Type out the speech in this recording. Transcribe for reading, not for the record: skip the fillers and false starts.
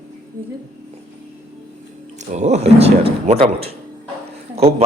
ও হয়েছে আর কি, মোটামুটি খুব।